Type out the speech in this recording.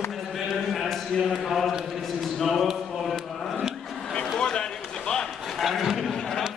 Has been at Siena College, I think, since Noah floated by. Before that, he was a bun.